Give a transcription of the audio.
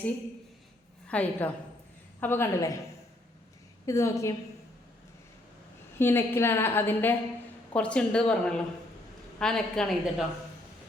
ആയിട്ടോ. അപ്പോൾ കണ്ടില്ലേ, ഇത് നോക്കി, ഈ നെക്കിലാണ് അതിന്റെ കുറച്ചുണ്ട് പറഞ്ഞല്ലോ, ആ നെക്കാണ് ഇത് കേട്ടോ.